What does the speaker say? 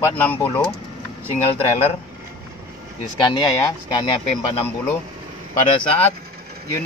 460 single trailer di Scania ya, Scania P460. Pada saat unit